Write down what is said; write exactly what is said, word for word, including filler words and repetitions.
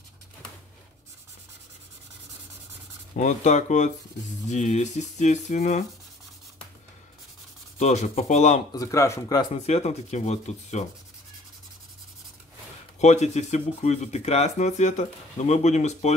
Вот так вот. Здесь, естественно. Тоже пополам закрашиваем красным цветом, таким вот тут все. Хоть эти все буквы идут и красного цвета, но мы будем использовать.